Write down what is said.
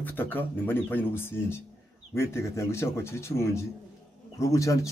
Kutaka nimba nimpanyire obusingye. Mbwenu nteekateeka ngu ekyakuba kiri kirungi kuri obu.